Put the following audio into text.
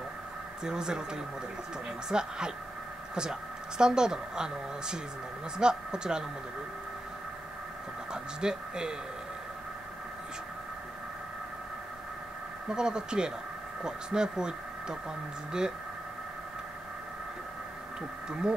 の00というモデルだと思いますが、はい、こちらスタンダードの、シリーズになりますが、こちらのモデルこんな感じで、よいしょ、なかなか綺麗なコアですね。こういった感じでトップも。